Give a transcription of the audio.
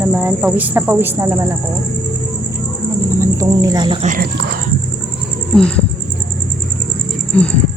Naman, pawis na pawis na naman ako. Ano naman tong nilalakaran ko?